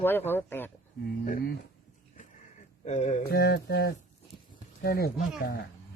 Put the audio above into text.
หัวเจ้าของแตก อืม แต่เลขมันก็